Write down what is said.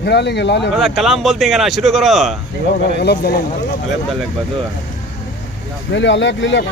कलाम बोलते हैं ना, शुरू करो। गलत।